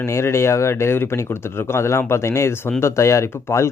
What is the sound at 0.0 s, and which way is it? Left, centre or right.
Speech, left.